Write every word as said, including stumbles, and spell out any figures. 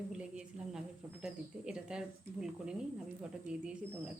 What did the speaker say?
ভুলে গিয়েছিলাম নাভির ফটোটা দিতে, এটাতে আর ভুল করিনি, নাভির ফটো দিয়ে দিয়েছি। তোমরা।